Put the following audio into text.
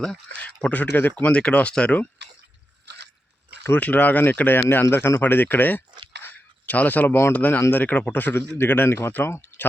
ఫోటోషూట్కి అయితే ఎక్కువ మంది ఇక్కడ వస్తారు. టూరిస్టులు రాగానే ఇక్కడే అన్ని అందరికన్నా పడేది ఇక్కడే. చాలా చాలా బాగుంటుందని అందరు ఇక్కడ ఫోటోషూట్ దిగడానికి మాత్రం.